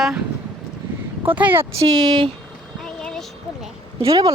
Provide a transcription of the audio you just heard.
কোথায় যাচ্ছি? স্কুলে। জোরে বলো।